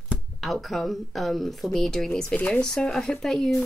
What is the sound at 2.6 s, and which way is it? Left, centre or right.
Speech, centre.